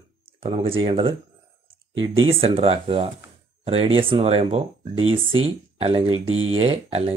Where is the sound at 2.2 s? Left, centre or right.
Right.